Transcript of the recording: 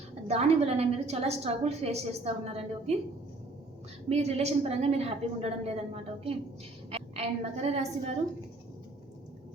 దాని వలన మీరు చాలా స్ట్రగుల్ ఫేస్ చేస్తూ ఉన్నారండి. ఓకే, మీ రిలేషన్ పరంగా మీరు హ్యాపీగా ఉండడం లేదనమాట. ఓకే, అండ్ మకర రాశి వారు.